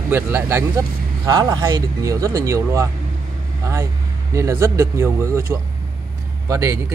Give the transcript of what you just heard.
Biệt lại đánh rất khá là hay, được nhiều, rất là nhiều loa khá hay, nên là rất được nhiều người ưa chuộng. Và để những cái